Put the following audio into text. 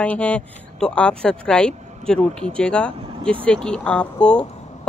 आए हैं तो आप सब्सक्राइब ज़रूर कीजिएगा, जिससे कि आपको।